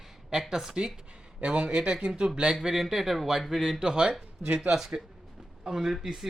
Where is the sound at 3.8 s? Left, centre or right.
Centre.